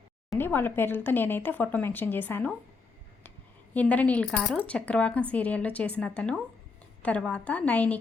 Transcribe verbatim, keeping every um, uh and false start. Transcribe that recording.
అండి. వాళ్ళ పేర్లతో నేనైతే ఫోటో మెన్షన్ చేశాను. ఇంద్రనీల్ గారు చక్రవాకం సీరియల్లో చేసిన అతను. తర్వాత నైని.